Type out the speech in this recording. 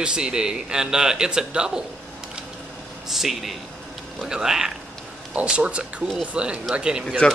CD, and it's a double CD. Look at that. All sorts of cool things. I can't even get it.